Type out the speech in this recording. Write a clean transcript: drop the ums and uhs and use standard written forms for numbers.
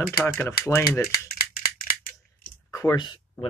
I'm talking a flame that's, of course, when